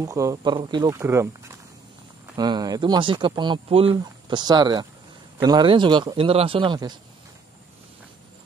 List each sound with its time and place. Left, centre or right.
0.0 s speech: centre